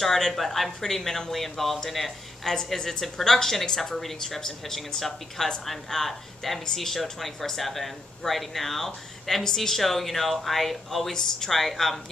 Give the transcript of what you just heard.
Started, but I'm pretty minimally involved in it as it's in production, except for reading scripts and pitching and stuff, because I'm at the NBC show 24/7 writing now. The NBC show, you know, I always try,